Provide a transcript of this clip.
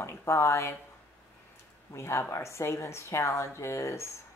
25. We have our savings challenges.